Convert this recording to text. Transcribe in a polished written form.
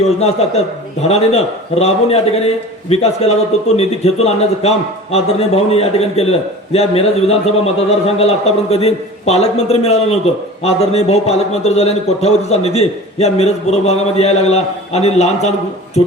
योजना असतात त्या धडाडीनं राबून या ठिकाणी विकास केला जातो. तो निधी खेचून आणण्याचं काम आदरणीय भाऊनी या ठिकाणी केलेलं आहे. या मिरज विधानसभा मतदारसंघाला आतापर्यंत कधी पालकमंत्री मिळालं नव्हतं. आदरणीय भाऊ पालकमंत्री झाले आणि कोट्यावधीचा निधी या मिरज पूर्व भागामध्ये यायला लागला आणि लहान सहान छोटी.